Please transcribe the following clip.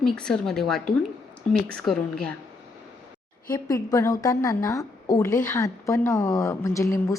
मिक्सरमध्ये वाटून मिक्स करून घ्या. हे पीठ बनवताना ना ओले हात पण म्हणजे लिंबू.